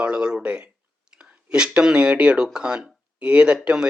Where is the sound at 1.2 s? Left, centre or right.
Centre.